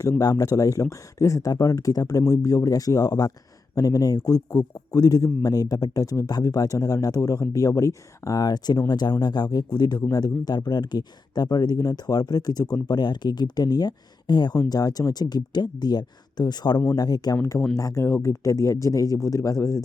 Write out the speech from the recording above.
বা আমরা চলে আসলাম, ঠিক আছে। তারপর আর কি, তারপরে মুই বিয়ে বাড়ি আসি অবাক, মানে মানে কুদি ঢুকি, মানে ব্যাপারটা হচ্ছে আমি ভাবি পাচ্ছি না, কারণ এত বড় এখন বিয়ে বাড়ি আর চেনো না জানো না কাউকে, কুদি ঢুকুম না ঢুকুম। তারপরে আর কি, তারপর এদিকে না হওয়ার পরে কিছুক্ষণ পরে আর কি গিফটটা নিয়ে, হ্যাঁ, এখন যাওয়ার জন্য হচ্ছে গিফটটা দিয়ার। তো শরমও নাকে কেমন কেমন নাকে গিফটটা দেওয়ার জন্য এই যে বৌদির পাশে পাশে।